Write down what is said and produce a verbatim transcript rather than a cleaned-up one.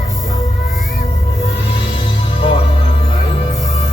พรอันไหน